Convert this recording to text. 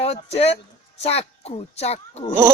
হচ্ছে চাক্কু, চাক্কু।